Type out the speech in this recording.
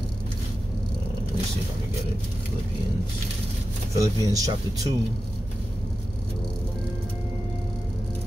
Let me see if I can get it. Philippians chapter 2.